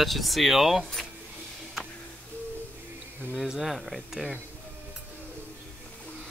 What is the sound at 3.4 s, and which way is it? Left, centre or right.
Speech, centre.